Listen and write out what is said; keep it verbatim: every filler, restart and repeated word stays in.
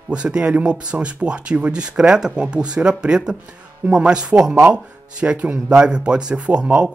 Você tem ali uma opção esportiva discreta com a pulseira preta, uma mais formal, se é que um diver pode ser formal.